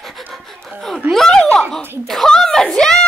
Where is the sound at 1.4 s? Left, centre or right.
Centre.